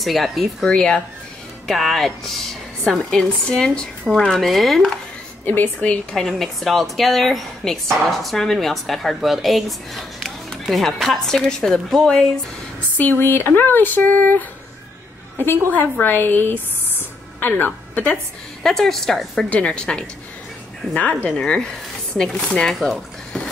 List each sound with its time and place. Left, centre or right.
0.0 s speech: centre
0.7 s speech: centre
5.4 s speech: left
6.1 s speech: centre
12.9 s speech: left
15.7 s speech: left
18.6 s speech: centre
21.3 s speech: centre
22.8 s a sound: centre